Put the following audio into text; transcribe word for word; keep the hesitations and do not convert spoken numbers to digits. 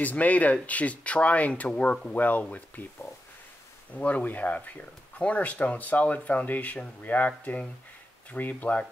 She's made a, she's trying to work well with people. What do we have here? Cornerstone, solid foundation, reacting, three black.